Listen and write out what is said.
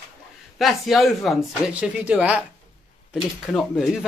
That's the overrun switch. If you do that, the lift cannot move.